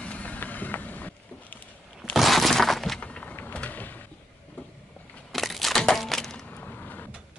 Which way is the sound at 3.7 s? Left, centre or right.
Left.